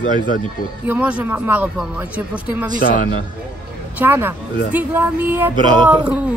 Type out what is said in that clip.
Aj zadnji put. Jel može malo pomoći, pošto ima više... Ćana. Ćana? Da. Stigla mi je poruka.